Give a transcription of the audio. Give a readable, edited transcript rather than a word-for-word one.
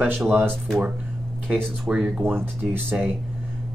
Specialized for cases where you're going to do, say,